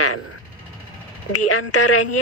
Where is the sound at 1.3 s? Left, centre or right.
Left.